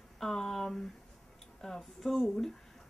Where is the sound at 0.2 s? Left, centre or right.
Centre.